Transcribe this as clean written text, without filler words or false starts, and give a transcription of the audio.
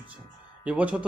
এবছর তো।